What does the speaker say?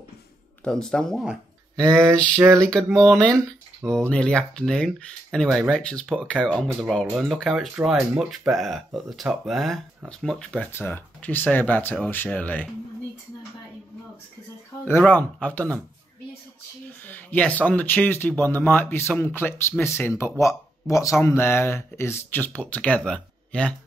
Don't understand why. Here's Shirley, good morning. Well, nearly afternoon. Anyway, Rachel's put a coat on with a roller and look how it's drying much better at the top there. That's much better. What do you say about it all, Shirley? I need to know about your vlogs because I can't... They're on. I've done them. You said Tuesday. Yes, on the Tuesday one there might be some clips missing, but what's on there is just put together. Yeah?